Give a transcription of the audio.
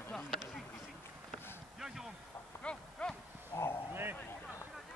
Viens Jérôme. Go, go.